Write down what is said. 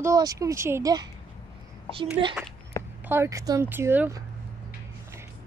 Bu da başka bir şeydi. Şimdi parkı tanıtıyorum.